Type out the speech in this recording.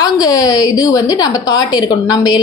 இது வந்து நம்ம தாட் இருக்கணும். நம்ம.